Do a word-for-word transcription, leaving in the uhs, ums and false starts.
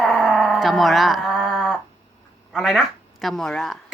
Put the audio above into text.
กามอรา อะไรนะ กามอรา